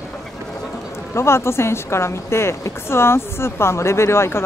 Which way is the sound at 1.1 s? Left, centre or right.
Left.